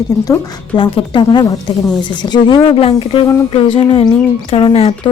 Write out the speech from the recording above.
কিন্তু ব্ল্যাঙ্কেটটা আমরা ঘর থেকে নিয়ে এসেছি। যদিও ব্ল্যাঙ্কেটের কোনো প্রয়োজন হয়নি, কারণ এত